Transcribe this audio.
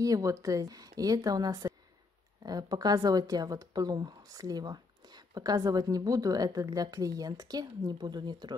И вот и это у нас показывать я вот plum слива. Показывать не буду, это для клиентки, не буду.